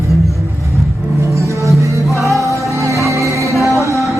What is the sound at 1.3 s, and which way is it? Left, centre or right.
Music, right.